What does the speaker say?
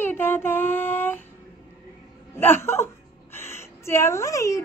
You, Daddy. No. Say I love you,